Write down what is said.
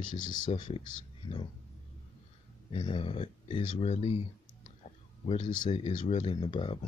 It's just a suffix, you know. And Israeli, where does it say Israeli in the Bible?